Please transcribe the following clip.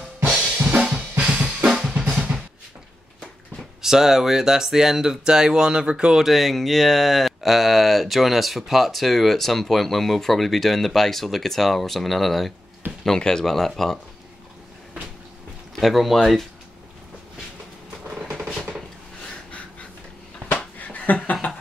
So that's the end of day one of recording, yeah. Join us for part two at some point when we'll probably be doing the bass or the guitar or something, I don't know. No one cares about that part. Everyone wave.